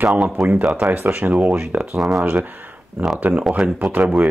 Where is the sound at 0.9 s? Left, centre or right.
Right.